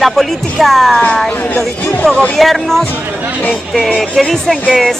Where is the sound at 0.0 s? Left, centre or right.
Centre.